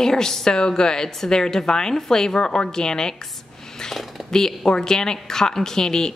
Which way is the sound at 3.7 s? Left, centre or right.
Centre.